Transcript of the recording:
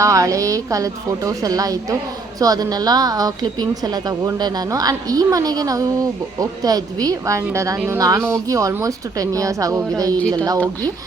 ಹಳೇ ಕಾಲದ ಫೋಟೋಸ್ ಎಲ್ಲ ಇತ್ತು. ಸೊ ಅದನ್ನೆಲ್ಲ ಕ್ಲಿಪ್ಪಿಂಗ್ಸ್ ಎಲ್ಲ ತಗೊಂಡೆ ನಾನು. ಆ್ಯಂಡ್ ಈ ಮನೆಗೆ ನಾವು ಹೋಗ್ತಾ ಇದ್ವಿ. ಆ್ಯಂಡ್ ನಾನು ಹೋಗಿ ಆಲ್ಮೋಸ್ಟ್ 10 ಇಯರ್ಸ್ ಆಗೋಗಿದೆ ಇಲ್ಲೆಲ್ಲ ಹೋಗಿ.